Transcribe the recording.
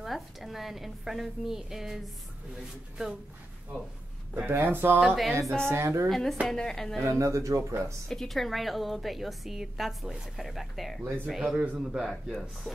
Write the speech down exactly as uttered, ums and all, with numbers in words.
Left, and then in front of me is the Oh. The bandsaw, the bandsaw and the sander. And the sander, and then and another drill press. If you turn right a little bit, you'll see that's the laser cutter back there. right? Laser cutter is in the back, yes. Cool.